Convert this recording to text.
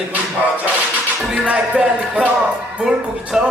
우리 나의 펠리컨 물고기처럼.